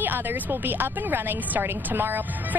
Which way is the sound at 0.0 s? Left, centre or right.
Right.